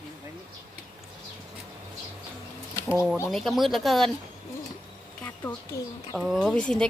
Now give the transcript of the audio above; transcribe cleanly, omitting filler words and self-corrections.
โอ้ตรงนี้ก็มืดเหลือเกิน กาตัวเก่ง เออพี่ซินได้